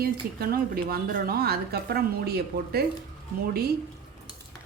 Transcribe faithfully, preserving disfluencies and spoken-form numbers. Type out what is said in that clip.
சிக்கனும் இப்படி வந்துடணும். அதுக்கப்புறம் மூடியை போட்டு மூடி.